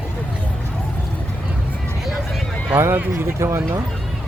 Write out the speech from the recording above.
마나도 이렇게 많나?